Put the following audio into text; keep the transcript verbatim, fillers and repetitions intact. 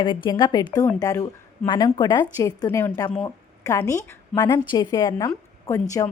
నైవేద్యంగా పెడుతూ ఉంటారు. మనం కూడా చేస్తూనే ఉంటాము. కానీ మనం చేసే అన్నం కొంచెం.